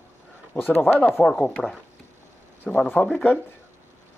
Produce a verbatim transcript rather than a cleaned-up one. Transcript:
Você não vai na Ford comprar. Você vai no fabricante.